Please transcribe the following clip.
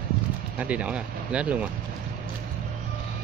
Hết đi nổi rồi, lết luôn rồi.